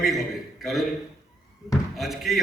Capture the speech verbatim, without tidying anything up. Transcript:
হবে, কারণ আজকেই।